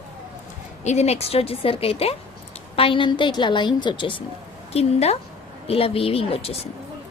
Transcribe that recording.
ఇది నెక్స్ట్ వచ్చేసరికి అయితే పైనంతా ఇట్లా లైన్స్ వచ్చేసింది, కింద ఇలా వీవింగ్ వచ్చేసింది.